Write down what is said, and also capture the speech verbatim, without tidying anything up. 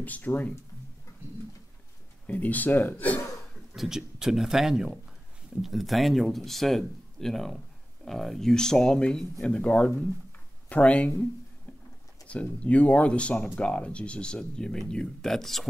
Dream. And he says to, to Nathanael, Nathanael said, you know, uh, you saw me in the garden praying. He said, you are the Son of God. And Jesus said, you mean you, that's